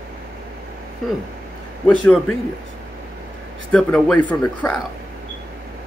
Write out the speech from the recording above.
What's your obedience? Stepping away from the crowd.